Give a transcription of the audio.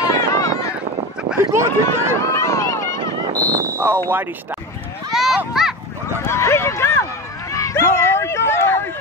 Keep going, TJ. Oh, why'd he stop? Go, Ari, go, Ari.